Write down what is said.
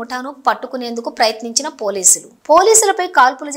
ముఠాను పట్టుకునేందుకు ప్రయత్నించిన పోలీసులపై కాల్పులు.